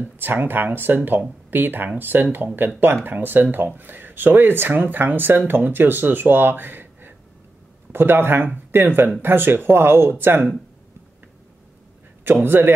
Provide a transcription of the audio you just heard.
常糖生酮、低糖生酮跟断糖生酮。所谓常糖生酮，就是说葡萄糖、淀粉、碳水化合物占总热量。